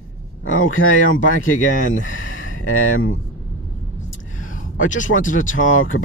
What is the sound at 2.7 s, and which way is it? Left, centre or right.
Speech, left.